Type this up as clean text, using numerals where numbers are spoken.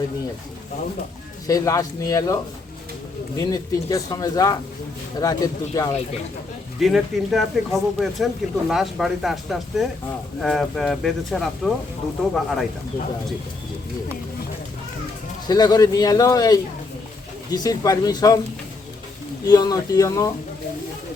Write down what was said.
নিয়ে এসে সেই লাশ নিয়ে এলো দিনের 3টের সময় যা, রাতের 2টো 2:30। দিনের 3টে আপনি খবর পেয়েছেন, কিন্তু লাশ বাড়িতে আসতে আসতে বেজেছে রাত্র 2টো বা 2:30। 2টো 2:30। জি। ছেলে করে নিয়ে এলো, এই ডিসির পারমিশন, ইওনো টিওনো।